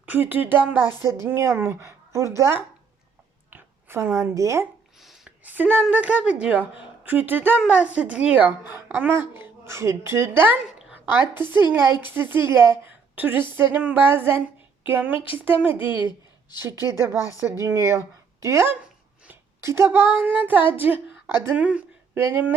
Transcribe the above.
Kültürden bahsediliyor mu burada falan diye. Sinan da tabii diyor. Kültürden bahsediliyor ama kültürden artısıyla eksisiyle turistlerin bazen görmek istemediği şekilde bahsediliyor diyor. Kitaba Ahlat Ağacı adının verilmesi.